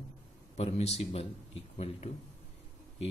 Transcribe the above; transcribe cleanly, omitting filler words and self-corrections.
Permissible equal to.